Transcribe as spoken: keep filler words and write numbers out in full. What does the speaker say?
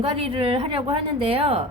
분갈이를 하려고 하는데요.